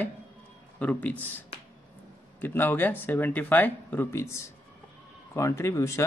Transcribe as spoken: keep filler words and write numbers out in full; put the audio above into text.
Rupees. कितना हो गया? Seventy five rupees contribution.